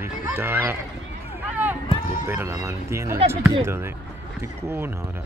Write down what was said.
Disputada. Recupera, la mantiene el chiquito de Picún. Ahora.